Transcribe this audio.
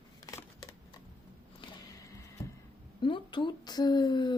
Ну, тут.